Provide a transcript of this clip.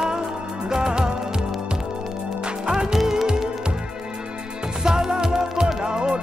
Nga ani sala lokola.